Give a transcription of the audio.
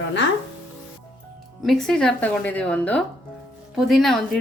Mixie jar ತಗೊಂಡಿದ್ದೀವಿ. ಒಂದು ಪುದೀನ ಒಂದು.